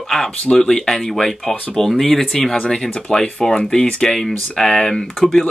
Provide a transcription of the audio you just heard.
Absolutely any way possible. Neither team has anything to play for, and these games could be a